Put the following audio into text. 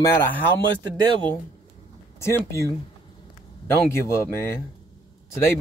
Matter how much the devil tempt you, don't give up, man. Today.